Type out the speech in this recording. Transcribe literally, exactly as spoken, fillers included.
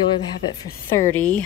They have it for thirty.